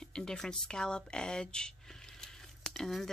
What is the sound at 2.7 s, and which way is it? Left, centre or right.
Speech, centre.